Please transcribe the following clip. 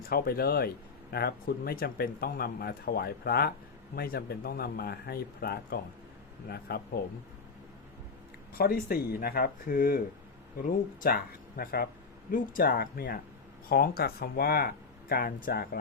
เข้าไปเลยนะครับ คุณไม่จำเป็นต้องนำมาถวายพระ ไม่จำเป็นต้องนำมาให้พระก่อน นะครับผม ข้อที่4นะครับคือรูปจากนะครับ รูปจากเนี่ยพ้องกับคำว่าการจาก